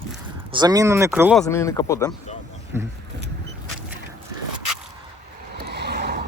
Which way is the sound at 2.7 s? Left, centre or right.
Centre.